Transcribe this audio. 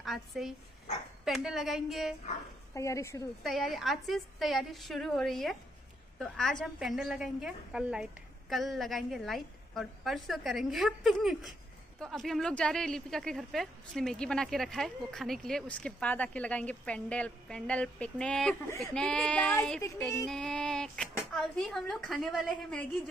आज से ही पेंडल लगाएंगे, तैयारी शुरू, तैयारी आज से तैयारी शुरू हो रही है। तो आज हम पेंडल लगाएंगे, कल लाइट, कल लगाएंगे लाइट और परसों करेंगे पिकनिक। तो अभी हम लोग जा रहे हैं लिपिका के घर पे, उसने मैगी बना के रखा है वो खाने के लिए। उसके बाद आके लगाएंगे pandal, pandal picnic picnic picnic. अभी हम लोग खाने वाले हैं मैगी।